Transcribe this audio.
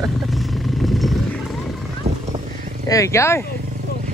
There we go.